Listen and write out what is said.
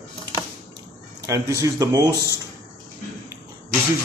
And this is the